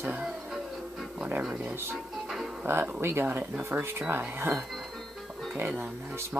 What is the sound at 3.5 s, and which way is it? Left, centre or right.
Speech, right.